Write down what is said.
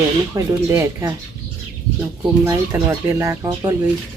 ไม่ค่อยโดนแดดค่ะ เราคลุมไว้ตลอดเวลาเขาก็เลย